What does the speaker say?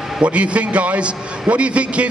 What do you think, guys? What do you think, kids?